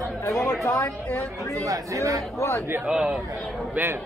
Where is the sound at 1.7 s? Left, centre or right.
Right.